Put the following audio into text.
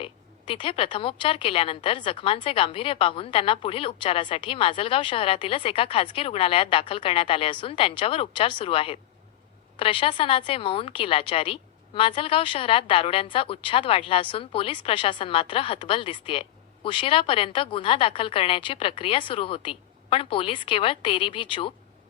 तिथे प्रथमोपचार केल्यानंतर जखमांचे गांभीर्य पाहून त्यांना पुढील उपचारासाठी माजलगाव शहरातीलच एका खाजगी रुग्णालयात दाखल करण्यात आले असून त्यांच्यावर उपचार सुरू आहेत. प्रशासनाचे मौन की लाचारी? माजलगाव शहरात दारुड्यांचा उच्छाद वाढला असून पोलीस प्रशासन मात्र हतबल दिसतीये. उशिरापर्यंत गुन्हा दाखल करण्याची प्रक्रिया सुरू होती, पण पोलीस केवळ तेरी भी चूप.